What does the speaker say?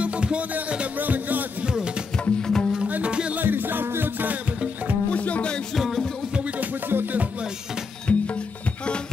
Cornell and the Maryland God's Girl. And the kid ladies, y'all still jamming. What's your name, sugar? So we can put you on display. Huh?